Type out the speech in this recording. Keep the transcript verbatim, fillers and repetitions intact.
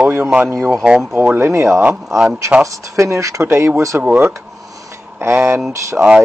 You my new Homebrew Linear. I'm just finished today with the work and I